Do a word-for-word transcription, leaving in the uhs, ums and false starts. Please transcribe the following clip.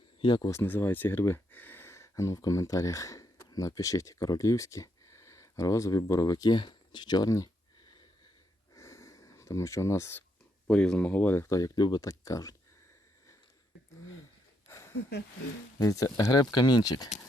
Як у вас називаються ці гриби? А ну в коментарях напишіть: королівські, розові, боровики чи чорні. Тому що у нас по-різному говорять, хто як любить, так і кажуть. Дивіться, гриб камінчик.